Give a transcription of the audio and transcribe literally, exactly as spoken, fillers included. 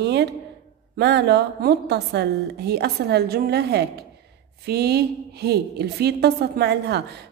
ماله متصل، هي أصل هالجملة هيك، في هي الفي اتصلت مع إلها.